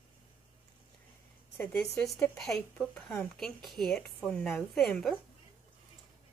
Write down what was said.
So this is the paper pumpkin kit for November.